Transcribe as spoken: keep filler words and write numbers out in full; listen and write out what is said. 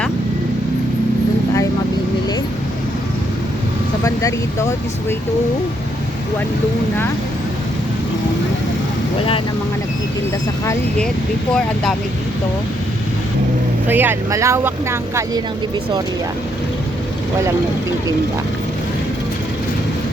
Doon tayo mamimili. Sa banda rito, this way to Juan Luna. Um, wala na mga nagtitinda sa kalye. Before, ang dami dito. So yan, malawak na ang kalye ng Divisoria. Walang nagtitinda.